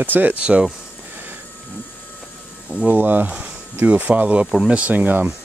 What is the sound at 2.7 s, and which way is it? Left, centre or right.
Speech, right.